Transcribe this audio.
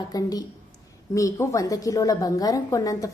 రాకండి. మీకు 100 కిలోల బంగారం కొన్నంత.